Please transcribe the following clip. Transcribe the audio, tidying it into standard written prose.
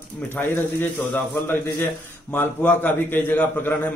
मिठाई रख दीजिए, 14 फल रख दीजिए। मालपुआ का भी कई जगह प्रकरण है।